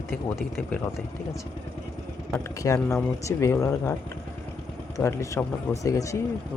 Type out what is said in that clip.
থেকে ওদিক থেকে বেরোতে, ঠিক আছে। ঘাট খেয়ার নাম হচ্ছে বেহুলার ঘাট। তো অ্যাটলিস্ট আমরা বসে গেছি।